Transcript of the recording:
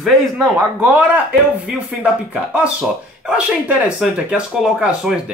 Vez não, agora eu vi o fim da picada. Olha só, eu achei interessante aqui as colocações dela.